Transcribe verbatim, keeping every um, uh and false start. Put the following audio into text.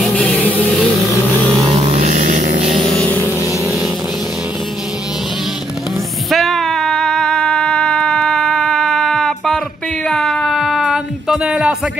Sea partida, Antonella se